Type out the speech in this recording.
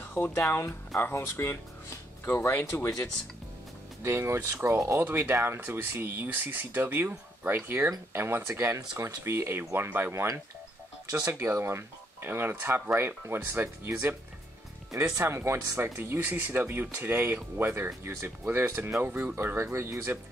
Hold down our home screen, go right into widgets, then we're going to scroll all the way down until we see UCCW right here, and once again it's going to be a 1x1, just like the other one. And I'm going to top right, I'm going to select use it, and this time I'm going to select the UCCW Today Weather use it, whether it's the no root or the regular use it.